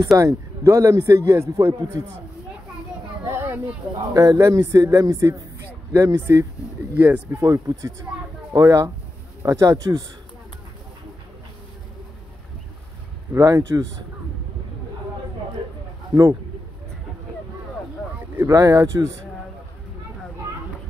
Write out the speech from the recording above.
Sign. Don't let me say yes before you put it. Let me say yes before you put it. Oh yeah, Racha, choose. Ibrahim, choose. No. Ibrahim, I choose.